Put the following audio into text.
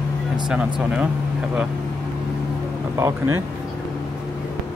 In San Antonio, have a balcony.